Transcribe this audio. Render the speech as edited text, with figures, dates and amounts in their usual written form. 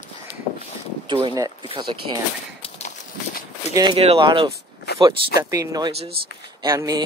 Doing it because I can. You're gonna get a lot of footstepping noises and me